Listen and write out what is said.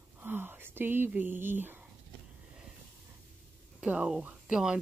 Oh, Stevie. Go. Go on.